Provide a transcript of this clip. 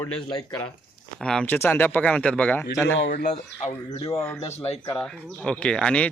आवडल्यास लाईक करा. हां, आमचे चांद्याप्पा काय म्हणतात बघा. व्हिडिओ आवडल्यास लाईक करा. ओके, आणि.